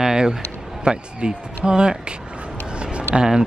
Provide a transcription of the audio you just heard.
Now about to leave the park, and